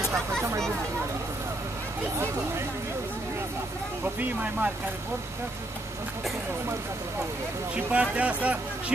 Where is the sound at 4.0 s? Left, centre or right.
Right.